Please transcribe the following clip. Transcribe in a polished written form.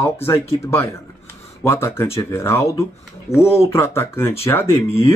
A equipe baiana. O atacante Everaldo, o outro atacante Ademir.